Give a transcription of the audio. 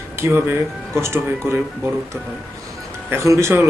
কিভাবে কষ্ট হয়ে করে বড় হতে হয়। এখন বিষয় হলো।